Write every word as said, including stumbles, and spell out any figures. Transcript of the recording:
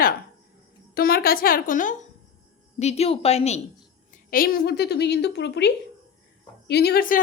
তোমার কাছে আর কোনো দ্বিতীয় উপায় নেই। এই মুহূর্তে তুমি কিন্তু পুরোপুরি ইউনিভার্সের।